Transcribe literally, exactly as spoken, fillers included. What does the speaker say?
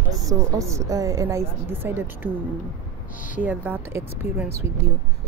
So also, uh, and I decided to share that experience with you.